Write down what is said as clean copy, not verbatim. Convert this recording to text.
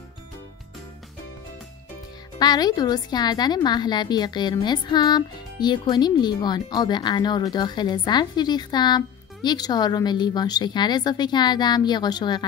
برای درست کردن محلبی قرمز هم 1.5 لیوان آب انار رو داخل ظرفی ریختم، 1/4 لیوان شکر اضافه کردم، 1 قاشق.